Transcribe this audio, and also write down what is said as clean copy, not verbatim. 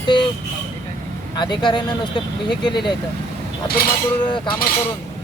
ते अधिकाऱ्यांना नुसते हे केलेले आहेत, आतुर मातुर कामं करून.